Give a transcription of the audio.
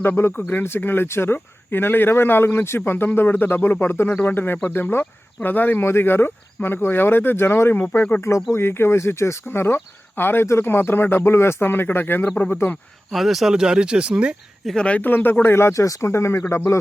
డబ్బులకు green signal ఇచ్చారు. ఈ నెల 24 నుంచి 19వ విడత డబ్బులు పడుతున్నటువంటి నేపథ్యంలో ప్రధాని మోదీ గారు మనకు ఎవరైతే జనవరి 31 లోపు ఈకేవైసీ చేసుకున్నారో ఆ రైతులకు మాత్రమే డబ్బులు వేస్తామని ఇక్కడ కేంద్ర ప్రభుత్వం ఆదేశాలు జారీ చేసింది. ఇక రైతులంతా కూడా ఇలా చేసుకుంటేనే మీకు డబ్బులు.